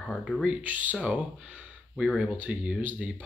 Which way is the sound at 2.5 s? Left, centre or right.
Centre.